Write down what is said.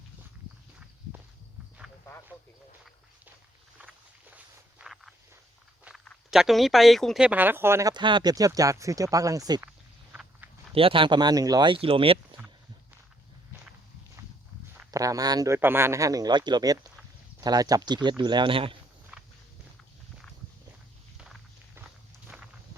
ไฟฟ้าเข้าถึง จากตรงนี้ไปกรุงเทพมหานครนะครับ ถ้าเปรียบเทียบจากฟิวเจอร์พาร์ครังสิต ระยะทางประมาณ 100 กิโลเมตร ประมาณโดยประมาณนะฮะ100 กิโลเมตร ถ้าเราจับ GPS ดูแล้วนะฮะ